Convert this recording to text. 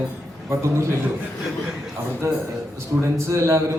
പട്ടൊന്നുമില്ലല്ലോ. അവിടുത്തെ സ്റ്റുഡൻസ് എല്ലാവരും.